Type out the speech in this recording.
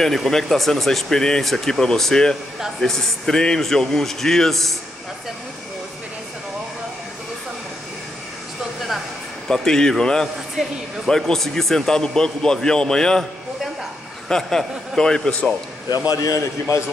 Como é que está sendo essa experiência aqui para você? Esses treinos de alguns dias? Tá sendo muito boa, experiência nova, tô gostando muito de todo o treinamento. Tá terrível, né? Tá terrível. Vai conseguir sentar no banco do avião amanhã? Vou tentar. Então aí, pessoal, é a Mariane aqui mais um.